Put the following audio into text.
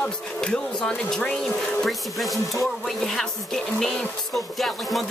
Pills on the drain. Brace your bedroom doorway, your house is getting named. Scoped out like mother.